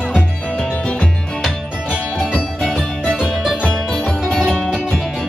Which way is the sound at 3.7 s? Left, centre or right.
Centre.